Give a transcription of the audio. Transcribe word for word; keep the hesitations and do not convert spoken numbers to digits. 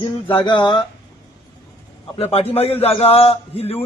जागा, आपल्या पाठीमागील जागा ही लिहून.